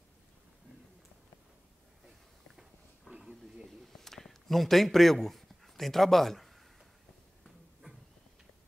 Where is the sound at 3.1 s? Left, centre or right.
Centre.